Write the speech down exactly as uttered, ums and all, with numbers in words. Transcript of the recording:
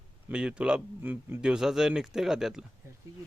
म्हणजे तुला दिवसाचं निघतंय का त्यातलं?